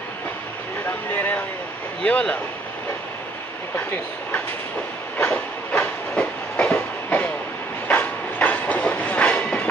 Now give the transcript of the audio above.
ये तुम ले रहे हो ये वाला, ये 25।